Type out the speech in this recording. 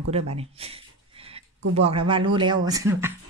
กูเด้อบัดนี้ กูบอกแล้วว่ารู้แล้ว ว่าซั่นว่า